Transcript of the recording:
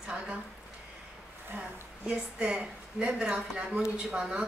Saga. Este membra Filarmonicii Banat.